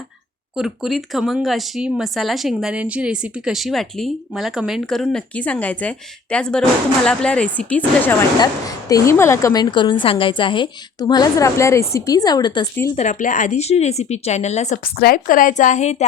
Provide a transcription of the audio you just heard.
कुरकुरीत खमंग अशी मसाला शेंगदाण्यांची रेसिपी कशी वाटली मला कमेंट करून नक्की सांगायचं आहे. त्याचबरोबर तुम्हाला आपल्या रेसिपीज कशा वाटतात तेही मला कमेंट करून सांगायचं आहे. तुम्हाला जर आपल्या रेसिपीज आवडत असतील तर आपल्या आदिश्री रेसिपी चॅनलला सबस्क्राईब करायचं आहे. त्या.